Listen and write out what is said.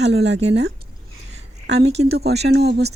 ভালো লাগে না। আমি কিন্তু কষানো অবস্থা।